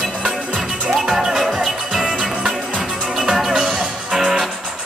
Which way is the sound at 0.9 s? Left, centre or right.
Centre.